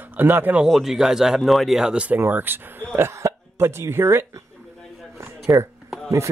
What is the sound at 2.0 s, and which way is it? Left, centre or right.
Speech, right.